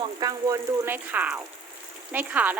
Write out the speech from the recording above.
วงกังวลดูในข่าว